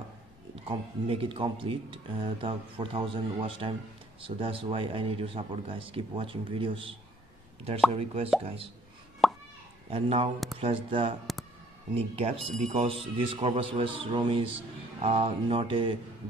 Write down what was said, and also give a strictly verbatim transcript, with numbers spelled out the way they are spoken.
make it complete uh, the four thousand watch time. So that's why I need your support guys. Keep watching videos, that's a request guys. And now flash the NikGapps, because this Corvus O S ROM is uh, not a